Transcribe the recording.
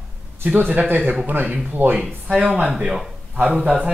지도 제작자의 대부분은 employ, 사용한대요. 다루다.